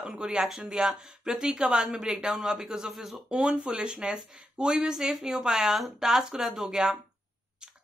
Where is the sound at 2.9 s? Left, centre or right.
Centre.